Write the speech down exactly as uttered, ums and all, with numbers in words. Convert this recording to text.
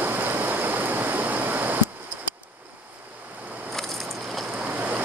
(no speech)